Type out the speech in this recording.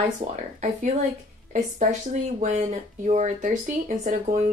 Ice water. I feel like especially when you're thirsty, instead of going